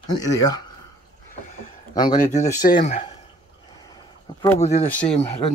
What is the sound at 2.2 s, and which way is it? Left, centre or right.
Speech, left.